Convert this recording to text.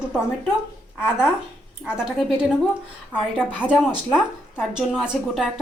Tomato, আদাটাকে বেটে নেবো। আর এটা ভাজা মশলা, তার জন্য আছে গোটা একটা।